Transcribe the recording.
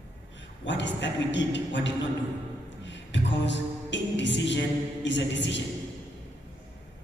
What is that we did or did not do? Because indecision is a decision.